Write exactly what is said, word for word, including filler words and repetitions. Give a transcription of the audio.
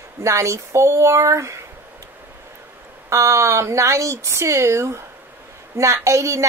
ninety-four, um, ninety-two, eighty-nine.